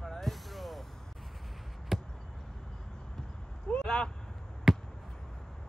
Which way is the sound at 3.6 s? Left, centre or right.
Centre.